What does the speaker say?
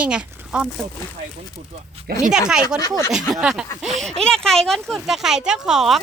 นี่ไง อ้อมตูด มีไข่คนขุดด้วย มีแต่ไข่คนขุด มีแต่ไข่คนขุดกับไข่เจ้าของ